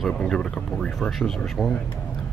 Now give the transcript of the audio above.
Open, give it a couple refreshes. There's one.